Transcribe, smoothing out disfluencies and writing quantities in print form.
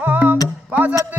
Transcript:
பாசத்து.